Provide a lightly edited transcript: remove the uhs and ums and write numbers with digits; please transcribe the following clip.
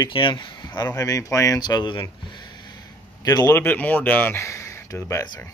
Weekend, I don't have any plans other than get a little bit more done to the bathroom.